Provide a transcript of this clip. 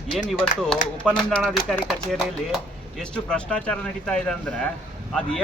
ಏನು ಇವತ್ತು ಉಪನೋಂದಣಾಧಿಕಾರಿ ಕಚೇರಿಯಲ್ಲಿ ಎಷ್ಟು ಭ್ರಷ್ಟಾಚಾರ ನಡೀತಾ ಇದೆ ಅಂದರೆ ಅದು.